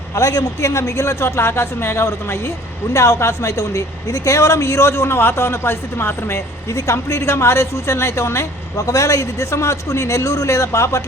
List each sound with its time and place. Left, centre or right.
0.1 s speech: left
0.7 s speech: left
2.9 s speech: left
8.9 s a man's voice: left